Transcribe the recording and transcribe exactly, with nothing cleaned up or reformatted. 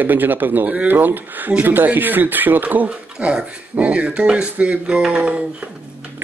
Będzie na pewno prąd i tutaj jakiś filtr w środku? Tak, nie, nie, to jest do...